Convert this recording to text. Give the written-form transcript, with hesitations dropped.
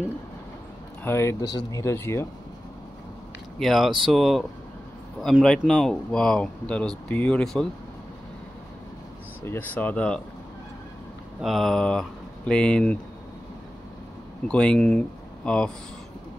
Hi, this is Neeraj here. Yeah, so I'm right now. Wow, that was beautiful. So just saw the plane going off.